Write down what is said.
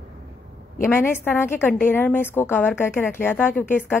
ये मैंने इस तरह के कंटेनर में इसको कवर करके रख लिया था क्योंकि इसका